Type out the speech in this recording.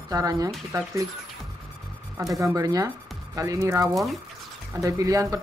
Caranya kita klik pada gambarnya. Kali ini rawon. Ada pilihan.